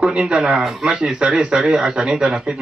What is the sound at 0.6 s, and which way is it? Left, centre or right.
Speech, centre.